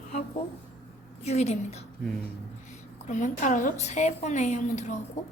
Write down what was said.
하고 6이 됩니다. 그러면 따라서 세 번에 한번 들어가고.